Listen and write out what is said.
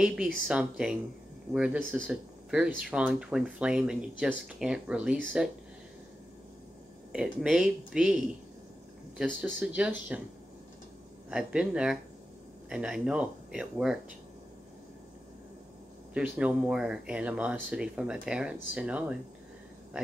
May be something where this is a very strong twin flame and you just can't release it. It may be just a suggestion. I've been there and I know it worked. There's no more animosity for my parents, and I